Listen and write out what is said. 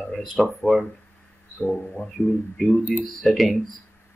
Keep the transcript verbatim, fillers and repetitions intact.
Rest of world. So once you will do these settings,